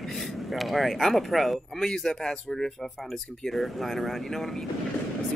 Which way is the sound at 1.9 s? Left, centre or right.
Centre.